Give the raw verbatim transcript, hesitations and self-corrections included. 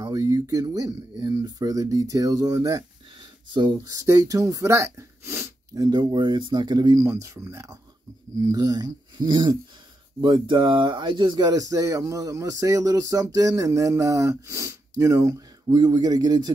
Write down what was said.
How you can win and further details on that. So stay tuned for that. And don't worry, it's not gonna be months from now. Okay. But uh, I just gotta say, I'm gonna, I'm gonna say a little something, and then, uh, you know, we, we're gonna get into